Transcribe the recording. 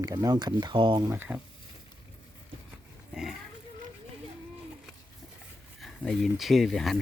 กับน้องขันทองนะครับ ได้ยินชื่อหัน